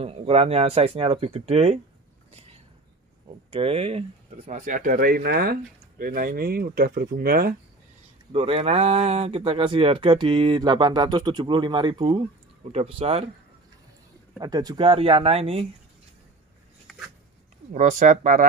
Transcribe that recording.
Ukurannya, size-nya lebih gede. Oke, terus masih ada Reina. Reina ini udah berbunga. Untuk Reina kita kasih harga di 875.000, udah besar. Ada juga Riana ini, roset para.